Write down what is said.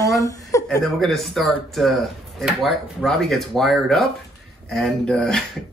On, and then we're gonna start. Robbie gets wired up, and.